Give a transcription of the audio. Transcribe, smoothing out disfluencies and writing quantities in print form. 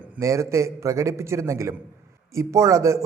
നേരത്തെ പ്രകടിപ്പിച്ചിരുന്നെങ്കിലും ഇപ്പോഴത്.